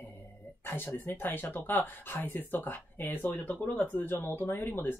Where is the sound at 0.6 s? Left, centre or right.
Left.